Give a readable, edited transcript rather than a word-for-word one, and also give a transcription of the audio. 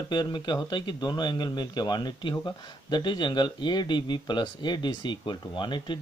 Pair में क्या होता है कि दोनों एंगल मिलके 180 होगा, that is angle ADB plus ADC equal to 180।